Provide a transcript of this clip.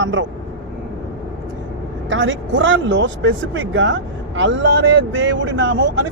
అనరు. కానీ ఖురాన్లో స్పెసిఫిక్గా అల్లానే దేవుడి నామం అని.